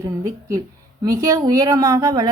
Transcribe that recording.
கீழ். மிக உயரமாக.